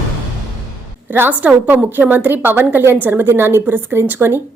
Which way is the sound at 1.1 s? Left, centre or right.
Right.